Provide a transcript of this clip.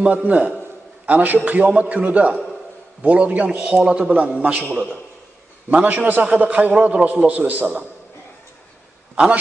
Ummatni ana shu qiyomat kunida bo'ladigan holati bilan mashg'ul edi. Mana shu narsa haqida qayg'urardi Rasululloh sollallohu alayhi vasallam. Ana.